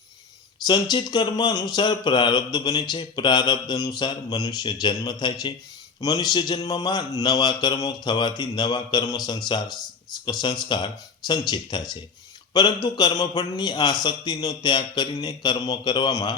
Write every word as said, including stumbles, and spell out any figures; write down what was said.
સંચિત કર્મ અનુસાર પ્રારબ્ધ બને છે. પ્રારબ્ધ અનુસાર મનુષ્ય જન્મ થાય છે. મનુષ્ય જન્મમાં નવા કર્મો થવાથી નવા કર્મ સંસાર સંસ્કાર સંચિત થાય છે. પરંતુ કર્મફળની આસક્તિનો ત્યાગ કરીને કર્મો કરવામાં.